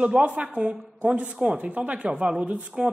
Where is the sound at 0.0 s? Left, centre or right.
Right.